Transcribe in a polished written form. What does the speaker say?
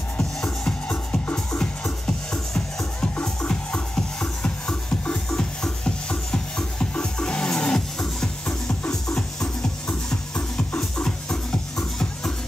(no speech)